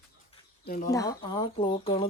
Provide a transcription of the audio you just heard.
ആ ക്ലോക്കാണ്.